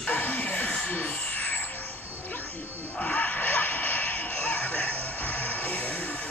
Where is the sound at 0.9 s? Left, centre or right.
Left.